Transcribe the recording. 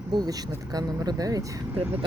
Булочна така номер 9. Треба.